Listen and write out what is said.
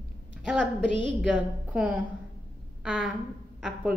Ela briga com a